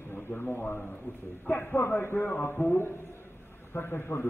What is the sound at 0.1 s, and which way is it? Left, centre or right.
A man's voice, left.